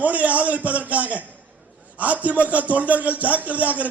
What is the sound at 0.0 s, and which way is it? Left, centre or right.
A man's voice, right.